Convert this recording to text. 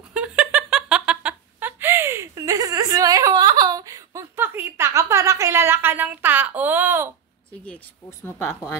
This is my mom. Magpakita ka para kilala ka ng tao. Sige, expose mo pa ako.